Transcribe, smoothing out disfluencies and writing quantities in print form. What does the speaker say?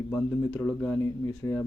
బంధుమిత్రులకు కానీ, మీ శ్రేయ.